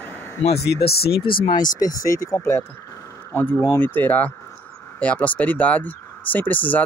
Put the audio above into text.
Uma vida simples, mas perfeita e completa, onde o homem terá a prosperidade sem precisar.